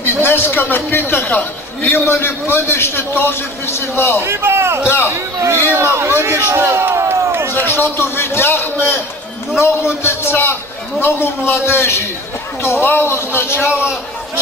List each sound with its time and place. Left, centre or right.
0.0 s a man's voice: left
2.0 s a man's voice: left
4.2 s speech: right
4.8 s a man's voice: left
5.7 s a man's voice: right
7.5 s a man's voice: left